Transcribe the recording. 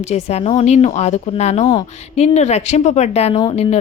చేశాను, నిన్ను ఆదుకున్నాను, నిన్ను రక్షింపబడ్డాను, నిన్ను.